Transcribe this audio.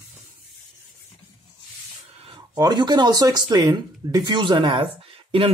Or you can also explain diffusion as in a